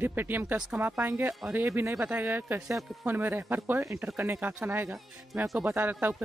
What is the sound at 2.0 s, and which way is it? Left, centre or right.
Speech, right.